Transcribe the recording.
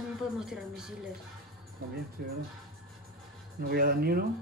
También podemos tirar misiles. También, sí, ¿verdad? No voy a dar ni uno.